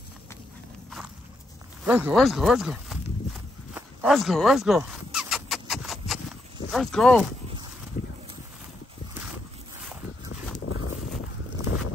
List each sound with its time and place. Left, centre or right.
0.8 s walk: centre
1.9 s speech: centre
3.7 s squeal: centre
6.7 s speech: centre
9.8 s a sound: centre
10.7 s a sound: left
11.6 s boat: left